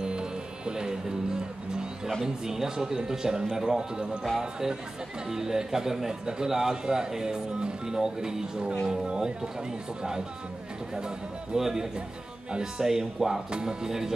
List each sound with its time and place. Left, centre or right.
0.0 s music: right
2.2 s a man's voice: centre
11.5 s a man's voice: centre